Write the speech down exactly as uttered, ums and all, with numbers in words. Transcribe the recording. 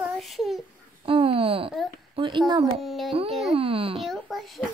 어, 우리 이나 뭐, 음.